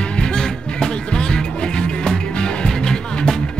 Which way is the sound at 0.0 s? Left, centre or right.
Left.